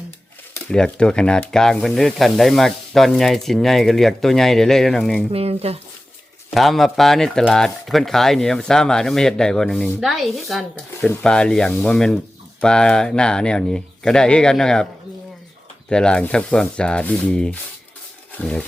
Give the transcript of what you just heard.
เลือกตัวขนาดกลางเพิ่นหรือท่านใดมักตอนใหญ่ชิ้นใหญ่ก็เลือกตัวใหญ่ได้เลยเด้อน้องหนึ่ง แม่นจ้ะ ถามว่าปลาในตลาดเพิ่นขายนี่สามารถเอามาเฮ็ดได้บ่น้องหนึ่ง ได้คือกันจ้ะ เป็นปลาเลี้ยงบ่แม่นปลาหน้าแนวนี้ ก็ได้คือกันนะครับ แม่น แต่ล้างทำความสะอาดดีๆ นี่แหละ